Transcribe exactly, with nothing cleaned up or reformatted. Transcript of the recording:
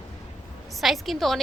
Size কিন্তু অনেক।